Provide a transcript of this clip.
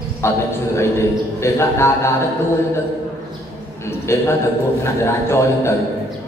អត់មានឈឺអីទេពេលខ្លះដើរដើរទៅដួលទៅពេលខ្លះទៅគ្រោះថ្នាក់ចរាចរណ៍ទៅ។